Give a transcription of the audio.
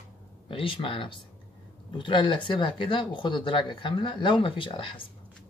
عيش مع نفسك. الدكتور قال لك سيبها كده وخد الدرجة كاملة لو مفيش آلة حاسبة.